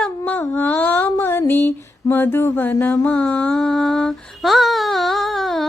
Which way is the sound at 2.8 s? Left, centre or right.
Centre.